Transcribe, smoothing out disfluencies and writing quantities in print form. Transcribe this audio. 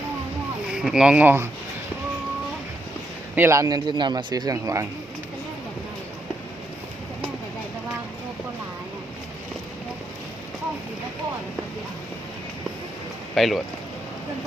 งองอ นี่ร้านนี้ที่นำมาซื้อเครื่องสำอาง จะแม่อยากได้ จะแม่อยากได้แต่ว่างบก็หลายอ่ะ งบห้องสีบ่พอแล้วก็เดี๋ยว ไปโหลด